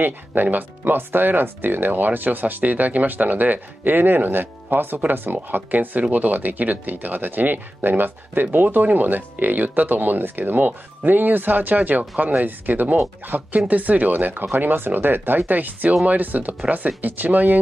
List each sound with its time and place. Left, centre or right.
0.0 s speech: right